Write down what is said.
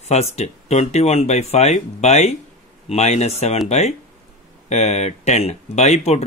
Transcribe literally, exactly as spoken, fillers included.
First twenty one by five by minus seven by ten by போட்டு.